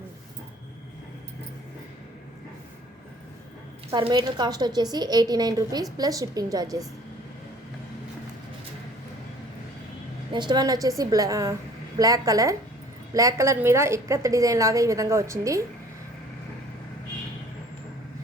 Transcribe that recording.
Per metre cost వచ్చేసి 89 rupees plus shipping charges. Next one వచ్చేసి black colour. Black colour మీద ikat design లాగా ఈ విధంగా వచ్చింది.